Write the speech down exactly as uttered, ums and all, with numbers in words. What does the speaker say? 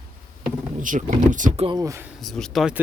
Отже, кому цікаво, звертайтеся.